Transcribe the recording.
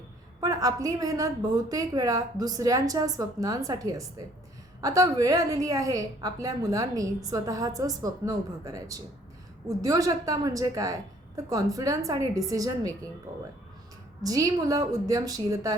पण आपली मेहनत बहुतेक वेळा दुसऱ्यांच्या स्वप्नांसाठी असते. आता वेळ आलेली आहे आपल्या मुलांनी स्वतःचं स्वप्न उभं करायची. उद्योजकता म्हणजे काय, तर कॉन्फिडन्स आणि decision making power. जी मुलं उद्यमशीलता.